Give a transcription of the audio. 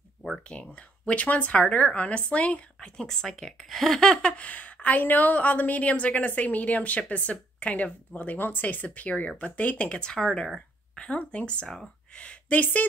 Working. Which one's harder, honestly? I think psychic. I know all the mediums are going to say mediumship is kind of, well, they won't say superior, but they think it's harder. I don't think so. They say